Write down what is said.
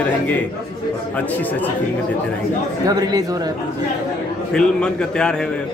रहेंगे और अच्छी से अच्छी फिल्में देते रहेंगे। कब रिलीज हो रहा है? फिल्म बन कर तैयार है।